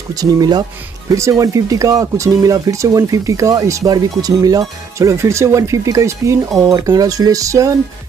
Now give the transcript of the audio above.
कुछ नहीं मिला। फिर से 150 का कुछ नहीं मिला, फिर से 150 का, इस बार भी कुछ नहीं मिला। चलो फिर से 150 का स्पिन और कंग्रेचुलेसन।